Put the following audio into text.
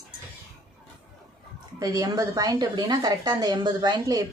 இப்போ இது 80 பாயிண்ட் அப்படின்னா கரெக்டாக அந்த 80 பாயிண்டில்.